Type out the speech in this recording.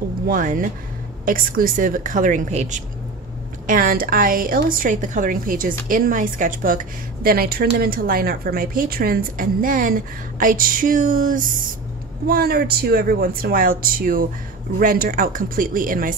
One exclusive coloring page. And I illustrate the coloring pages in my sketchbook, then I turn them into line art for my patrons, and then I choose one or two every once in a while to render out completely in my